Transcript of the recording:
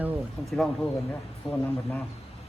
ผมสิลองโทรกันเด้อโทรนำบัดมา